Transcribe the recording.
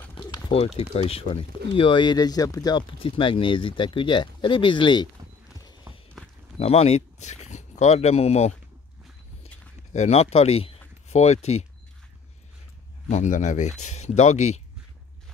Foltika is van itt. Jaj, édes apucit megnézitek, ugye? Ribizli! Na van itt Kardemumo, Natali, Folti, mondd a nevét, Dagi.